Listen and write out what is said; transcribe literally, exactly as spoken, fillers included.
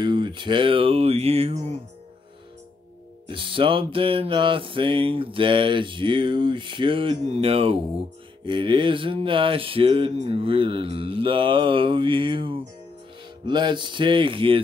To tell you something I think that you should know. It isn't I shouldn't really love you. Let's take it.